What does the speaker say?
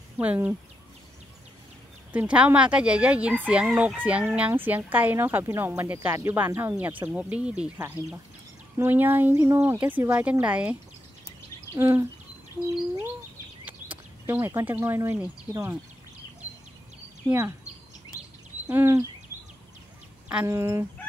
เบิ่ง ตื่นเช้ามาก็จะได้ยินเสียงนกเสียงหยังเสียงไก่เนาะค่ะพี่น้อง บรรยากาศอยู่บ้านเฮาเงียบสงบดีดีค่ะ เห็นบ่ หน่วยใหญ่พี่น้อง จักสิว่าจั่งใด จ่งไว้ก่อนจักหน่อยหน่วยนี่พี่น้อง เนี่ย อัน